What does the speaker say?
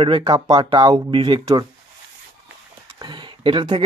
By kappa tau B vector. এটার থেকে।